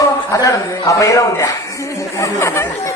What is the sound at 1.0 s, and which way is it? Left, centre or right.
Speech, left.